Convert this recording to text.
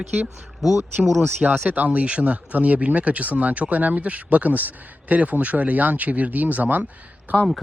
Ki bu Timur'un siyaset anlayışını tanıyabilmek açısından çok önemlidir. Bakınız, telefonu şöyle yan çevirdiğim zaman tam